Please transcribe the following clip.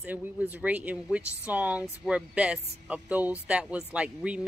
And we was rating which songs were best of those that was like remixed.